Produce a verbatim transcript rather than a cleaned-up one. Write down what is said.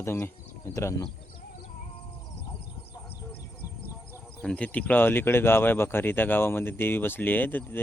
तुम्ही मित्रांनो. आणि ते तिकडं अलीकडे गाव आहे बखारी, त्या गावामध्ये देवी बसली आहे. तर तिथे.